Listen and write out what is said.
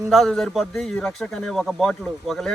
అందాజు సరిపోద్ది. ఈ రక్షక్ అనే ఒక బాటిల్ 1